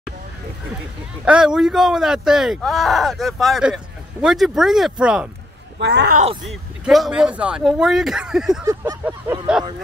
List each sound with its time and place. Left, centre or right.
1.2 s speech: centre
5.8 s speech: right
6.4 s speech: centre
8.6 s a sound: centre